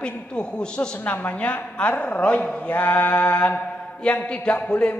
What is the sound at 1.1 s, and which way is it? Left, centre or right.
A woman's voice, left.